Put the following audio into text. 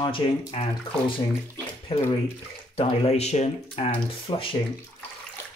And causing capillary dilation and flushing.